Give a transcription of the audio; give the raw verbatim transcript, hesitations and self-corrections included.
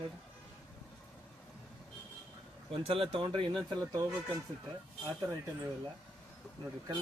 ಒಂದ್ಸಲ ತೊಗೊಂಡ್ರೆ ಇನ್ನೊಂದ್ಸಲ ತೊಗೋಬೇಕು ಅನ್ಸುತ್ತೆ, ಆ ಥರ ಐಟಮ್ ಇವೆಲ್ಲ. ನೋಡ್ರಿ, ಕಲರ್.